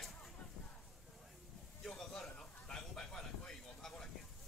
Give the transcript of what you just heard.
6个客人哦，来500块来鲑鱼，500块来。